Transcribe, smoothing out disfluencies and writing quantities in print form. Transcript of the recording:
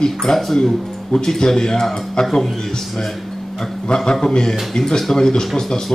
Pracujú učitelia a v akom je investovanie do školstva v